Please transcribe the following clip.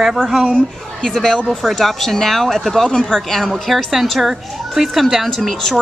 Forever home. He's available for adoption now at the Baldwin Park Animal Care Center. Please come down to meet Shorty.